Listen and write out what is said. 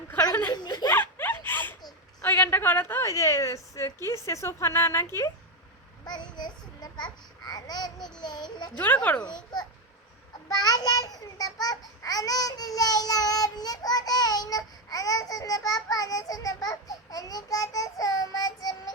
করো না, ওই গানটা করো তো, ওই যে কি সেসোফানা নাকি, জোরে করো।